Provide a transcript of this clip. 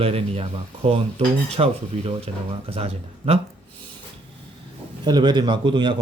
လိုက်တဲ့နေရာမှာခွန်36ဆိုပြီးတော့ကျွန်တော်ကကစားချင်တာနော်။အဲ့လိုပဲဒီမှာ9 3 9။